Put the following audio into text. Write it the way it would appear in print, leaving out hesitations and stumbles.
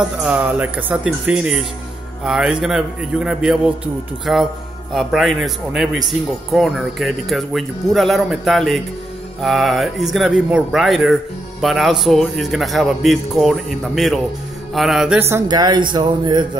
Like a satin finish, you're gonna be able to have brightness on every single corner, okay? Because when you put a lot of metallic, it's gonna be more brighter, but also it's gonna have a big cone in the middle. And there's some guys on it.